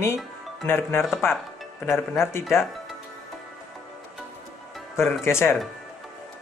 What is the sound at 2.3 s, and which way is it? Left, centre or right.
Speech, left.